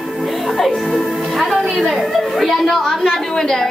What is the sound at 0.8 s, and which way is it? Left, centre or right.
A woman's voice, centre.